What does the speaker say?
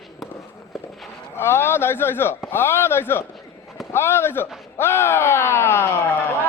아, nice, nice. 아, nice. 아, nice. 아!